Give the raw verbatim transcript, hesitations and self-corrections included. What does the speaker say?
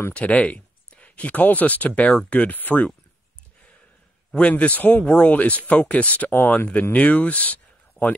Today. He calls us to bear good fruit. When this whole world is focused on the news, on